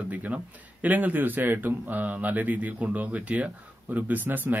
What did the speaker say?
ശ്രദ്ധിക്കണം. ഇല്ലെങ്കിൽ തീർച്ചയായിട്ടും നല്ല രീതിയിൽ കൊണ്ടുപോകാൻ പറ്റിയ ഒരു ബിസിനസ്.